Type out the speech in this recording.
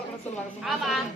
சொல்லுவாங்க. ஆமா.